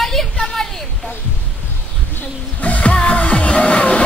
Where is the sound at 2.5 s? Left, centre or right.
Left.